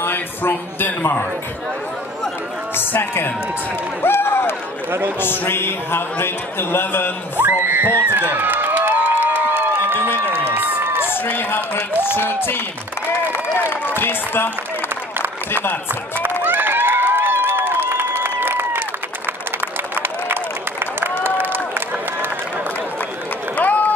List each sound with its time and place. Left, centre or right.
0.0 s speech: left
2.7 s speech: left
7.3 s speech: right
8.1 s crowd: right
10.3 s run: right
11.1 s speech: left
13.3 s a sound: left
13.8 s speech: left
15.5 s speech: left
15.9 s a sound: right
21.2 s run: right
23.5 s run: left